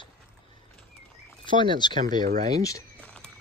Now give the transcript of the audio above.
Finance can be arranged.